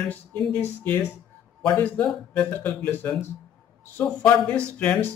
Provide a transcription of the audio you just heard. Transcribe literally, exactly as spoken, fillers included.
In this case, what is the pressure calculations? So for this friends,